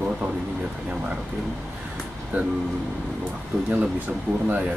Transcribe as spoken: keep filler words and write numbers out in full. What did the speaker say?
Tahun ini jatahnya Martin dan waktunya lebih sempurna ya.